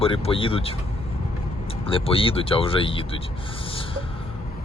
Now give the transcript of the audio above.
Поїдуть, не поїдуть, а вже їдуть.